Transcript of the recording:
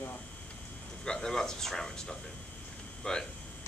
They've got some ceramic stuff in, but.